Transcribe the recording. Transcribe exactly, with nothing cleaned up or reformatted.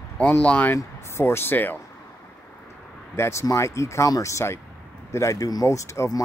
Online for sale. That's my e-commerce site that I do most of my